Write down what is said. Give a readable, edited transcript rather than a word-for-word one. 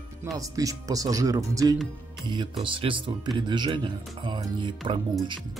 15 тысяч пассажиров в день, и это средство передвижения, а не прогулочный.